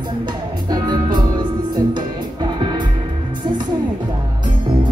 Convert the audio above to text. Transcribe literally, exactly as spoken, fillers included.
Setenta, depois dos setenta, sessenta.